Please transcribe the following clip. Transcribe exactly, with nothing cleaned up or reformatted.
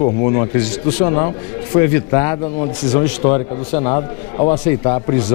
Formou numa crise institucional que foi evitada numa decisão histórica do Senado ao aceitar a prisão.